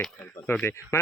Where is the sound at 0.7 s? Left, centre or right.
Left.